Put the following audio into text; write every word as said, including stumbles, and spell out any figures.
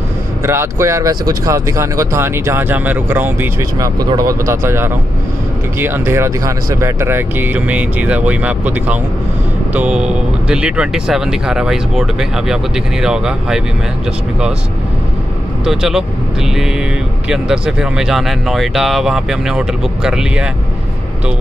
रात को यार वैसे कुछ खास दिखाने को था नहीं, जहाँ जहाँ मैं रुक रहा हूँ बीच बीच में आपको थोड़ा बहुत बताता जा रहा हूँ, क्योंकि अंधेरा दिखाने से बेटर है कि जो मेन चीज़ है वही मैं आपको दिखाऊँ। तो दिल्ली सत्ताईस दिखा रहा है भाई इस बोर्ड पे, अभी आपको दिख नहीं रहा होगा हाईवे में जस्ट because. तो चलो दिल्ली के अंदर से फिर हमें जाना है नोएडा, वहाँ पे हमने होटल बुक कर लिया है। तो।